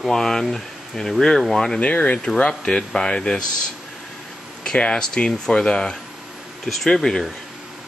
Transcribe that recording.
One and a rear one, and they're interrupted by this casting for the distributor.